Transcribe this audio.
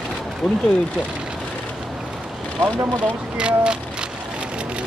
오른쪽, 왼쪽. 가운데 한번 넣으실게요.